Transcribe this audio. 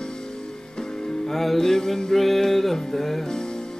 I live in dread of that.